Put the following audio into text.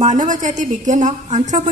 ମାନବ ଜାତି ବିଜ୍ଞାନ।